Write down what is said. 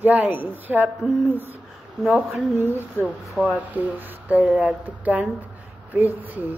Ja, ich habe mich noch nie so vorgestellt, ganz witzig.